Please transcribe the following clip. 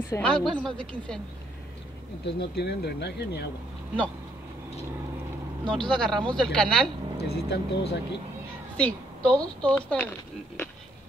Más, bueno, más de 15 años. Entonces no tienen drenaje ni agua. No. Nosotros agarramos del canal. ¿Y así están todos aquí? Sí, todos están.